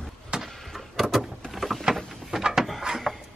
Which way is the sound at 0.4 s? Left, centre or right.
Centre.